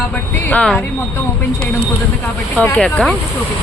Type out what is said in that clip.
కాబట్టి శారీ మొత్తం ఓపెన్ చేయడం కుదరదు కాబట్టి ఓకే అక్క.